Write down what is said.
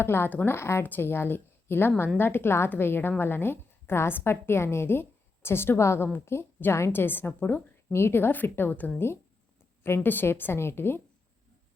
Cloth కూడా add చేయాలి. ఇలా మందాటి క్లాత్ వేయడం వల్లనే క్రాస్ పట్టి అనేది చెస్ట్ భాగంకి జాయింట్ చేసినప్పుడు నీట్గా ఫిట్ అవుతుంది ఫ్రంట్ షేప్స్ అనేటివి.